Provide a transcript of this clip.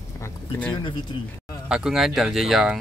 Aku kena Fitri mana Fitri? Aku ngadam je yang.